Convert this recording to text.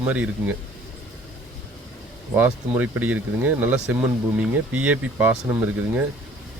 மாதிரி இருக்குங்க. வாஸ்து முறைப்படி இருக்குதுங்க. நல்லா செம்மண் பூமிங்க. பிஏபி பாசனம் இருக்குதுங்க.